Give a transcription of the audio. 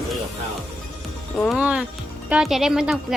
ซื้อกับข้าว อ๋อ ก็จะได้ไม่ต้องเปลือง